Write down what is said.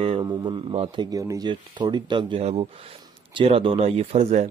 अमूमन माथे के और नीचे थोड़ी तक जो है वो चेहरा धोना ये फ़र्ज़ है।